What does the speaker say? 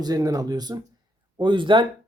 Üzerinden alıyorsun. O yüzden.